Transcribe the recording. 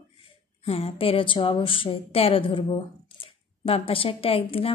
হ্যাঁ পেরেছো অবশ্যই, 13 ধরবো। বাম পাশে একটা 1 দিলাম।